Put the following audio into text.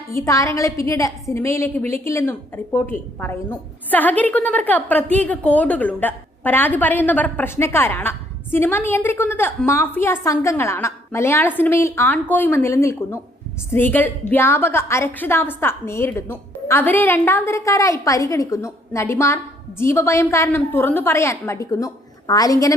ഈ താരങ്ങളെ പിന്നീട് സിനിമയിലേക്ക് വിളിക്കില്ലെന്നും റിപ്പോർട്ടിൽ പറയുന്നു. സഹകരിക്കുന്നവർക്ക് പ്രത്യേക കോഡുകളുണ്ട്. പരാതി പറയുന്നവർ പ്രശ്നക്കാരാണ്. സിനിമ നിയന്ത്രിക്കുന്നത് മാഫിയ സംഘങ്ങളാണ്. മലയാള സിനിമയിൽ ആൺകോയ്മ നിലനിൽക്കുന്നു. സ്ത്രീകൾ വ്യാപക അരക്ഷിതാവസ്ഥ നേരിടുന്നു. അവരെ രണ്ടാം തരക്കാരായി പരിഗണിക്കുന്നു. നടിമാർ ജീവഭയം കാരണം തുറന്നു പറയാൻ മടിക്കുന്നു. ആലിംഗനം.